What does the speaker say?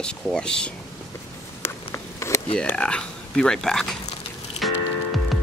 This course. Yeah, be right back.